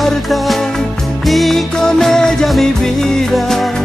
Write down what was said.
Y con ella mi vida.